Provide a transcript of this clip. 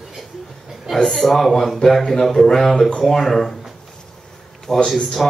I saw one backing up around a corner while she's talking.